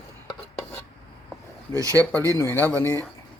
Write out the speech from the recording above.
โดยเชฟปารีหนุ่ยนะวันนี้